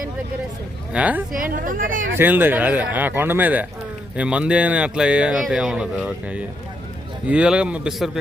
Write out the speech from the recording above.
సేను దగ్గర, అదే కొండ మీదే. మంది అట్లా ఏముండదు. ఓకే, ఈ ఎలాగ బిస్తర్.